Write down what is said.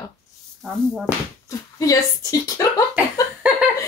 А, ну ладно. Я стикером.